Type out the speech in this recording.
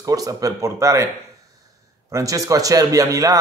Scorsa per portare Francesco Acerbi a Milano.